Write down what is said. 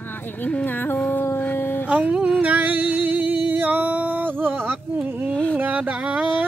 Ông ngay ước đã.